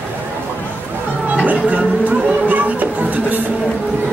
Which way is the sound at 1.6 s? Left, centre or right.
Right.